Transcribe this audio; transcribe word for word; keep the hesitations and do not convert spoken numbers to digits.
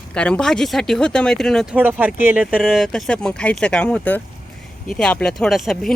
कारण भाजीसाठी होतं मैत्रिणी, थोडंफार केलं तर कसं मग खायचं काम होतं. इथे आपला थोडासा भेंडी.